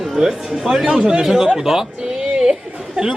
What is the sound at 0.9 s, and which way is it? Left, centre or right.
Speech, centre.